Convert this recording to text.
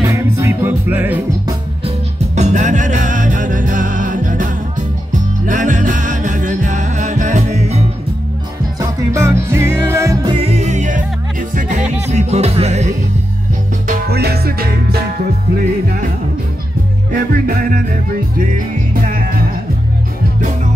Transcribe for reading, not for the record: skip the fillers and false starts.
Games people play. Na na na na na na na na na na na na na na na. Talking about you and me, yeah. It's a game people play. Oh yes, a game people play now. Every night and every day now. Don't know.